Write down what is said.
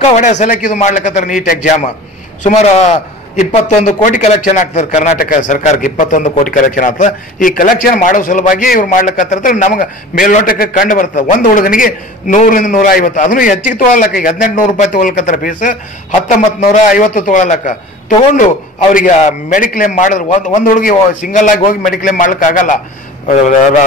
ಹೊಡೆ ಸಲಕ್ಕೆ ಇದು ಮಾಡ್ಲಿಕ್ಕತ್ತಾರ. ನೀಟ್ ಎಕ್ಸಾಮ್ ಸುಮಾರು 21 ಕೋಟಿ ಕಲೆಕ್ಷನ್ ಆಗ್ತದೆ ಕರ್ನಾಟಕ ಸರ್ಕಾರಕ್ಕೆ, 21 ಕೋಟಿ ಕಲೆಕ್ಷನ್ ಆಗ್ತದೆ. ಈ ಕಲೆಕ್ಷನ್ ಮಾಡೋ ಸಲುವಾಗಿ ಇವ್ರು ಮಾಡ್ಲಿಕ್ಕತ್ತಾರ. ನಮ್ಗೆ ಮೇಲ್ನೋಟಕ್ಕೆ ಕಂಡು ಬರ್ತದೆ. ಒಂದು ಹುಡುಗನಿಗೆ 100ರಿಂದ 150, ಅದನ್ನು ಹೆಚ್ಚಿಗೆ ತೊಗೊಳಕ್ಕ ಈಗ 1800 ರೂಪಾಯಿ ತೊಗೊಳಕತ್ತಾರ ಫೀಸ್, 1950 ತೊಗೊಳಕ್ಕ ತೊಗೊಂಡು ಅವರಿಗೆ ಮೆಡಿಕ್ಲೇಮ್ ಮಾಡಿದ್ರೆ ಒಂದು ಹುಡುಗಿ ಸಿಂಗಲ್ ಆಗಿ ಹೋಗಿ ಮೆಡಿಕ್ಲೇಮ್ ಮಾಡ್ಲಿಕ್ಕೆ ಆಗಲ್ಲ.